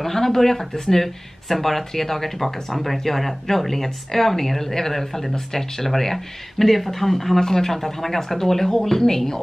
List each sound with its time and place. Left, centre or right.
0.0 s speech: centre